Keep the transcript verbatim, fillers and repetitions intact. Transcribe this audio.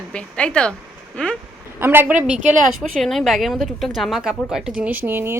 তাই তো? হুম, আমরা একবারে বিকেলে আসবো, সেজন্য আমি ব্যাগের মধ্যে টুকটাক জামা কাপড় কয়েকটা জিনিস নিয়ে নিয়ে।